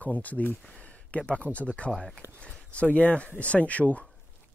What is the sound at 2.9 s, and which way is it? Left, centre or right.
Speech, left.